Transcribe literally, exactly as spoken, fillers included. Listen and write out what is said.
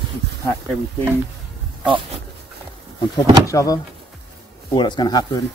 Just pack everything up on top of each other. All that's gonna happen